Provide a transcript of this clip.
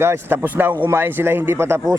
Guys, tapos na akong kumain, sila hindi pa tapos.